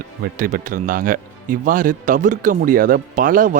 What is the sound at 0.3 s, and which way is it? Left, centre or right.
Speech, right.